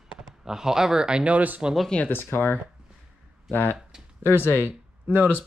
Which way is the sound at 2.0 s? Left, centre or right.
Left.